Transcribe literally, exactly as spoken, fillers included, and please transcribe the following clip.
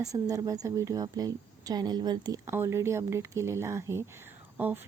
संदर्भाचा video आपल्या चॅनेलवरती already update केलेला आहे. ऑफ.